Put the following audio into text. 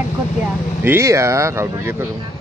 Ikut ya. Iya, kalau begitu.